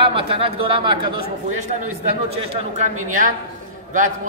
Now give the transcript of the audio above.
מתנה גדולה מהקדוש ברוך הוא. יש לנו הזדמנות שיש לנו כאן מניין. והתמונה.